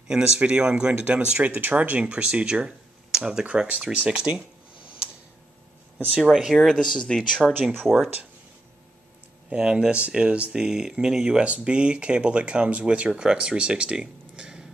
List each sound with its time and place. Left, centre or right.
0.1 s speech: centre
1.4 s speech: right
5.9 s speech: right
6.2 s speech: centre
6.5 s speech: centre
9.5 s speech: centre